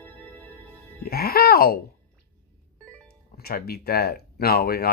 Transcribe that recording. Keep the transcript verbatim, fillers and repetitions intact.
How? I'm trying to beat that. No, wait,